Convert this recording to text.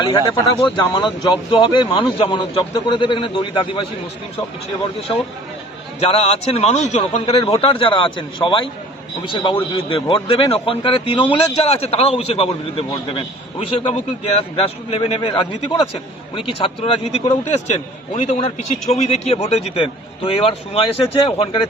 কালীঘাটে পাঠাবো, জামানত জব্দ হবে, মানুষ জামানত জব্দ করে দেবে। এখানে দলিত, আদিবাসী, মুসলিম সব পিছিয়ে বর্গের সহ যারা আছেন মানুষজন, ওখানকার ভোটার যারা আছেন সবাই অভিষেক বাবুর বিরুদ্ধে ভোট দেবেন। ওখানকার তৃণমূলের যারা আছে তারাও অভিষেক বাবুর বিরুদ্ধে ভোট দেবেন। অভিষেক বাবু কি গ্রাসরুট লেভেলে নেমে রাজনীতি করেছেন? উনি কি ছাত্র রাজনীতি করে উঠে এসছেন? উনি তো ওনার পিছিয়ে ছবি দেখিয়ে ভোটে জিতেন। তো এবার সময় এসেছে ওখানকার।